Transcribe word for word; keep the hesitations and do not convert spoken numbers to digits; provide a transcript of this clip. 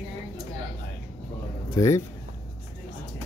Dave?